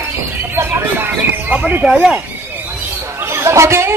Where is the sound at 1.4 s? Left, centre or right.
Centre.